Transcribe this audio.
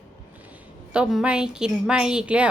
ต้มใหม่กินใหม่อีกแล้ว